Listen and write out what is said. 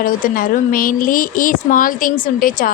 అడుగుతున్నారు. మెయిన్లీ ఈ small things ఉంటే చాలు.